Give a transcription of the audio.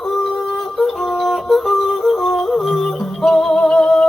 โอ้